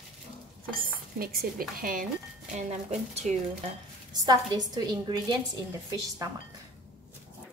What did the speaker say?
Just mix it with hand, and I'm going to stuff these two ingredients in the fish stomach.